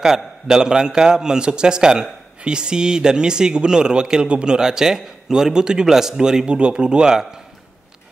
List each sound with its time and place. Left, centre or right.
0.0 s a man's voice: centre
4.6 s a man's voice: centre